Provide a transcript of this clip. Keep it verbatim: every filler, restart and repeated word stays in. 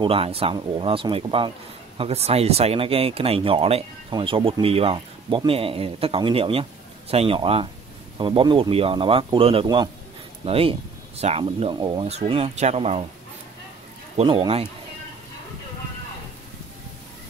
Đài xả một ổ ra, xong rồi các bác cái xay xay cái này cái, cái này nhỏ đấy, xong rồi cho bột mì vào bóp mẹ tất cả nguyên liệu nhé, xay nhỏ ra, xong rồi bóp cái bột mì vào là bác cô đơn được đúng không? Đấy, xả một lượng ổ xuống nhá, chét nó vào cuốn ổ ngay.